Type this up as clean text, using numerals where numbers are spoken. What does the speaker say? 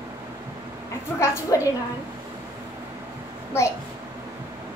I forgot to put it on. But.